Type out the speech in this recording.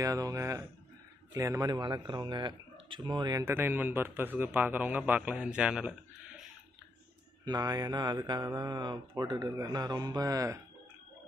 தெரியாதவங்க, இல்லை என்ன மாதிரி வளர்க்குறவங்க, சும்மா ஒரு என்டர்டெயின்மெண்ட் பர்பஸுக்கு பார்க்குறவங்க பார்க்கலாம் என் சேனலை. நான் ஏன்னா அதுக்காக தான் போட்டுகிட்டு இருக்கேன். நான் ரொம்ப.